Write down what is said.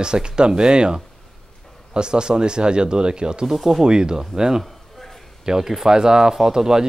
Esse aqui também, ó. A situação desse radiador aqui, ó, tudo corroído, ó, vendo? Que é o que faz a falta do ar de